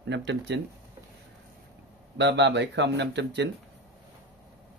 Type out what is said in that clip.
590. 3370 590.